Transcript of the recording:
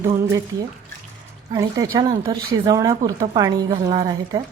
धुवून घेते आणि त्याच्यानंतर शिजवण्यापुरतं पाणी घालणार आहे त्यात.